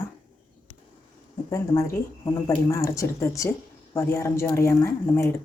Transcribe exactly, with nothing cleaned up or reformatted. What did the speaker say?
இப்போ இந்த மாதிரி ஒன்றும் பதியமாக அரைச்சி எடுத்து வச்சு, பாதி அரைஞ்சும் அரையாமல் இந்த மாதிரி எடுத்து.